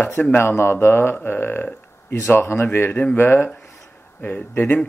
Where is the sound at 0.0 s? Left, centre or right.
Left.